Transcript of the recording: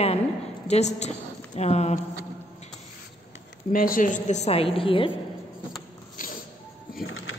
Can just measure the side here.